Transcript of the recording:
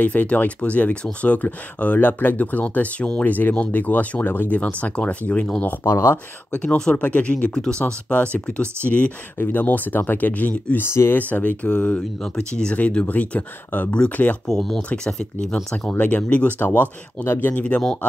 Fighter exposé avec son socle, la plaque de présentation, les éléments de décoration, la brique des 25 ans, la figurine, on en reparlera. Quoi qu'il en soit, le packaging est plutôt sympa, c'est plutôt stylé. Évidemment, c'est un packaging UCS avec un petit liseré de briques bleu clair pour montrer que ça fait les 25 ans de la gamme Lego Star Wars. On a bien évidemment